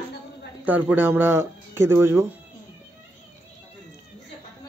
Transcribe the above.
তারপরে আমরা খেতে বসবো।